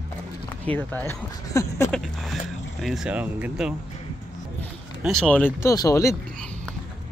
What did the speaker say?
Kita tayo. Ayun sa, oh, ang ganda oh. Ay, solid to, solid.